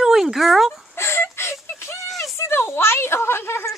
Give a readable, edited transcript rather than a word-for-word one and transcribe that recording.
Doing, girl? You can't even see the white on her.